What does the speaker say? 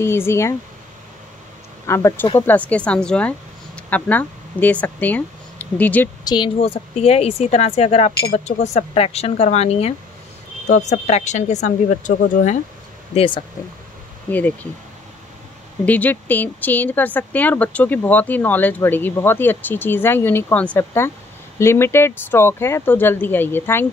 Easy है। आप बच्चों को प्लस के सम्स जो हैं अपना दे सकते हैं। डिजिट चेंज हो सकती है। इसी तरह से अगर आपको बच्चों को सब्ट्रैक्शन करवानी है तो आप सब्ट्रैक्शन के सम भी बच्चों को जो है दे सकते हैं। ये देखिए, डिजिट चेंज कर सकते हैं और बच्चों की बहुत ही नॉलेज बढ़ेगी। बहुत ही अच्छी चीज़ है, यूनिक कॉन्सेप्ट है, लिमिटेड स्टॉक है, तो जल्दी आइए। Thank.